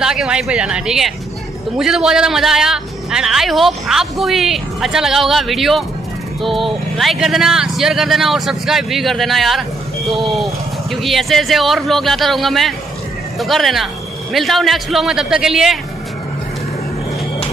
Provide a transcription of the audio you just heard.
के वहीं पे जाना है, ठीक है। तो मुझे तो बहुत ज़्यादा मज़ा आया and I hope आपको भी अच्छा लगा होगा वीडियो। तो लाइक कर देना, शेयर कर देना और सब्सक्राइब भी कर देना यार। तो क्योंकि ऐसे ऐसे और ब्लॉग लाता रहूँगा मैं, तो कर देना। मिलता हूँ नेक्स्ट ब्लॉग में, तब तक के लिए।